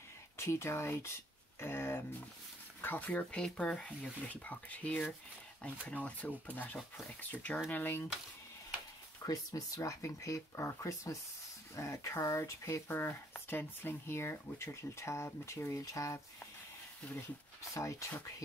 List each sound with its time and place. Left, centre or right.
0.4 s speech: left
1.6 s a sound: left
2.8 s speech: left
3.3 s speech: centre
4.3 s speech: left
9.2 s speech: left
17.7 s speech: left